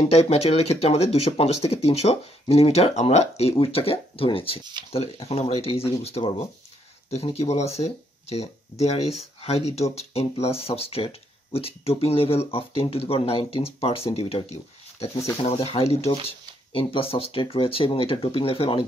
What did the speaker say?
Type ম্যাটেরিয়ালের ক্ষেত্রে আমাদের 250 থেকে 300 মিলিমিটার আমরা এই উইথটাকে ধরে নিচ্ছি। তাহলে এখন আমরা এটা ইজিলি বুঝতে পারবো। তো এখানে কি বলা আছে যে there is highly doped N plus substrate with doping level of 10 to the power 19 per centimeter cube. That means এখানে আমাদের highly doped N plus substrate রয়েছে এবং এটা ডোপিং লেভেল অনেক।